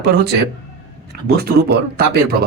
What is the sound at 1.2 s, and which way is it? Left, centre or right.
Speech, right.